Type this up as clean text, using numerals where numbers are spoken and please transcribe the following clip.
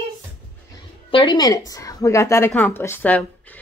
30 minutes. We got that accomplished. So.